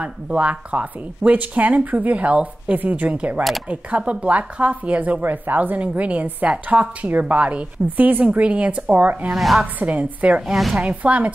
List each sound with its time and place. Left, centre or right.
0.0 s speech: right
9.3 s a woman's voice: centre
9.8 s speech: right
10.4 s a woman's voice: centre
10.9 s speech: right